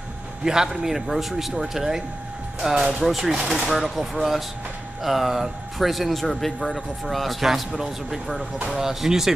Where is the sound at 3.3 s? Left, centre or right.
Centre.